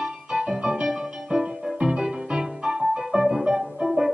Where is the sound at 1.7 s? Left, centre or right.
Centre.